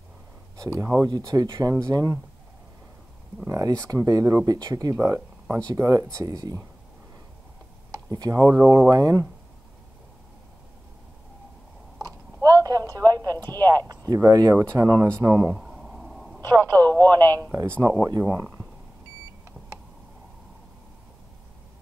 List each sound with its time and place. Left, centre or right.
0.6 s speech: right
1.0 s speech: right
3.4 s speech: right
7.9 s speech: right
12.0 s a sound: right
13.6 s speech: right
15.5 s a sound: centre
16.4 s radio: right
17.0 s speech: right